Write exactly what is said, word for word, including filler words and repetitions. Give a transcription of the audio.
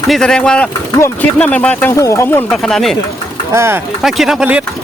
นี่แสดงว่าร่วมคิดนะมันมาจังหูข้อมูลมาขนาดนี้ อ่าทั้งคิดทั้งผลิต